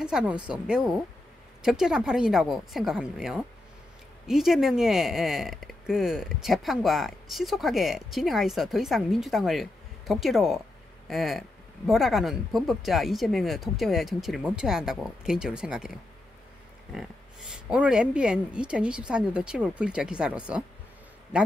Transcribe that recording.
한 사람으로서 매우 적절한 발언이라고 생각하며 이재명의 그 재판과 신속하게 진행하여서 더 이상 민주당을 독재로 몰아가는 범법자 이재명의 독재 정치를 멈춰야 한다고 개인적으로 생각해요. 오늘 MBN 2024년도 7월 9일자 기사로서.